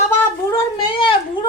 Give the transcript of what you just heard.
বাবা, বুড়োর মেয়ে, বুড়ো।